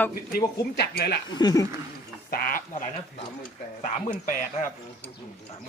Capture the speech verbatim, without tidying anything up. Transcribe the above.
ที่ว่าคุ้มจัดเลยล่ะ สามเท่าไหร่นะ สามหมื่นแปด สามหมื่นแปดนะครับ สาม